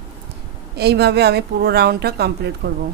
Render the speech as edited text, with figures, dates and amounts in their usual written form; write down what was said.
এইভাবে আমি পুরো রাউন্ডটা কমপ্লিট করব।